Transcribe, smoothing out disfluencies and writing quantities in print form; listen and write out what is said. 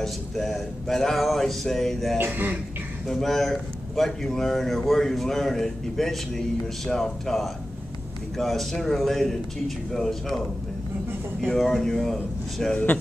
At that. But I always say that no matter what you learn or where you learn it, eventually you're self-taught, because sooner or later the teacher goes home and you're on your own. So.